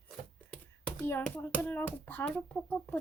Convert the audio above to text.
이 영상 끝나고 바로 포카포.